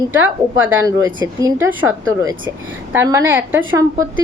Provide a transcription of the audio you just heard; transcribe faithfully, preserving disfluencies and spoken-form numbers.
তিনটা উপাদান রয়েছে, তিনটা শর্ত রয়েছে। তার মানে একটা সম্পত্তি।